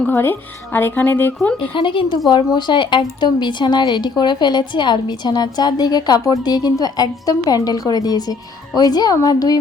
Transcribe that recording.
ঘরে। আর এখানে দেখুন, এখানে কিন্তু বরমশাই একদম বিছানা রেডি করে ফেলেছে, আর বিছানার চারদিকে কাপড় দিয়ে কিন্তু একদম প্যান্ডেল করে দিয়েছে। ওই যে আমার দুই